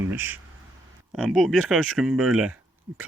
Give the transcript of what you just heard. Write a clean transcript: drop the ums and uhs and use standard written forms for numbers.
Yani bu birkaç gün böyle.